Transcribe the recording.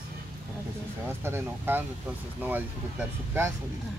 Porque si se va a estar enojando, entonces no va a disfrutar su casa, dice.